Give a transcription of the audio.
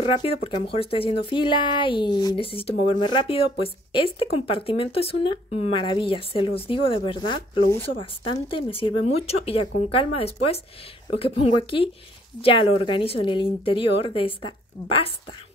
Rápido, porque a lo mejor estoy haciendo fila y necesito moverme rápido, pues este compartimento es una maravilla, se los digo de verdad, lo uso bastante, me sirve mucho y ya con calma después lo que pongo aquí ya lo organizo en el interior de esta basta.